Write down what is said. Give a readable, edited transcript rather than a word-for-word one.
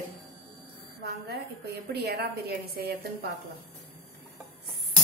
வாங்க இப்போ எப்படி எறா பிரியாணி செய்யறதுன்னு பார்க்கலாம்.